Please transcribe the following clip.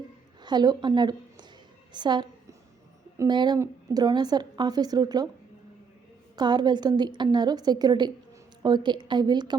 Hello అన్నాడు. Sir, madam Drona sir office రూట్లో car వెళ్తుంది అన్నారు security. Okay, I will come.